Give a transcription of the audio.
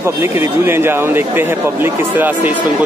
Public review लेने जा रहा हूँ, देखते हैं पब्लिक किस तरह से इस फिल्म को।